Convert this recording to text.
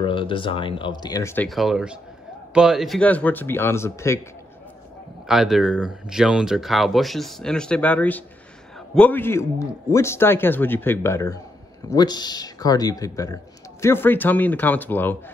Design of the Interstate colors. But if you guys were to be honest and pick either Jones or Kyle Busch's Interstate batteries, which diecast would you pick better? Which car do you pick better? Feel free to tell me in the comments below.